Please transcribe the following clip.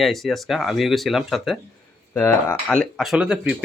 আইছি আজকে, আমিও গেছিলাম সাথে। তা আসলে যে।